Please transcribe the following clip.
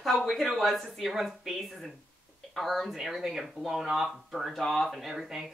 How wicked it was to see everyone's faces and arms and everything get blown off, burnt off and everything.